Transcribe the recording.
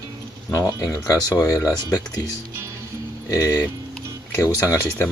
¿no? En el caso de las Vectis, que usan el sistema